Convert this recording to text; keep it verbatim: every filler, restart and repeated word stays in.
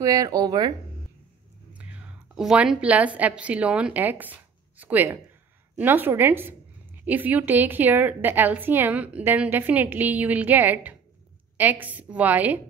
Square over one plus epsilon x square. Now students, if you take here the L C M, then definitely you will get xy.